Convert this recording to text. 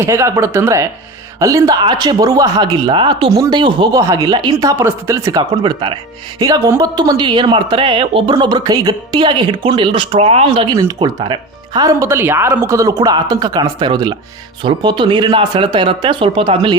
ಹೇಗಾಗ್ಬಿಡುತ್ತೆ ಅಂದ್ರೆ ಅಲ್ಲಿಂದ ಆಚೆ ಬರುವ ಹಾಗಿಲ್ಲ ಅಥವಾ ಮುಂದೆಯೂ ಹೋಗೋ ಹಾಗಿಲ್ಲ, ಇಂತಹ ಪರಿಸ್ಥಿತಿಯಲ್ಲಿ ಸಿಕ್ಕಾಕೊಂಡು ಬಿಡ್ತಾರೆ. ಹೀಗಾಗಿ 9 ಮಂದಿ ಏನು ಮಾಡ್ತಾರೆ, ಒಬ್ರನ್ನೊಬ್ರು ಕೈ ಗಟ್ಟಿಯಾಗಿ ಹಿಡ್ಕೊಂಡು ಎಲ್ಲರೂ ಸ್ಟ್ರಾಂಗ್ ಆಗಿ ನಿಂತ್ಕೊಳ್ತಾರೆ. ಆರಂಭದಲ್ಲಿ ಯಾರ ಮುಖದಲ್ಲೂ ಕೂಡ ಆತಂಕ ಕಾಣಿಸ್ತಾ ಇರೋದಿಲ್ಲ. ಸ್ವಲ್ಪ ಹೊತ್ತು ನೀರಿನ ಸೆಳೆತ ಇರುತ್ತೆ, ಸ್ವಲ್ಪ ಹೊತ್ತು ಆದ್ಮೇಲೆ.